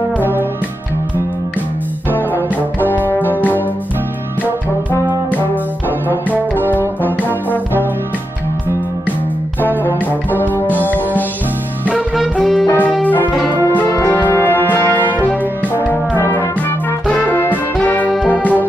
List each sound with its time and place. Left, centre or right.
0.2 s music: right
2.0 s brass instrument: left
6.7 s brass instrument: left
10.3 s music: left
12.6 s music: left
15.2 s brass instrument: left
16.2 s music: left